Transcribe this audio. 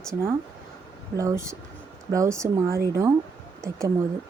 Blouse மாறிடும் தைக்கும் போது.